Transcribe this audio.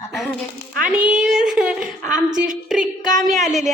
आणि आमची ट्रिक कामी आलेली.